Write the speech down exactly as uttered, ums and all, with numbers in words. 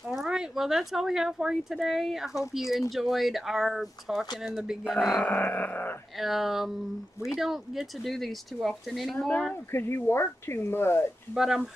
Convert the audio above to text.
All right. Well, that's all we have for you today. I hope you enjoyed our talking in the beginning. Uh, Um, we don't get to do these too often anymore. I know, 'cause you work too much. But I'm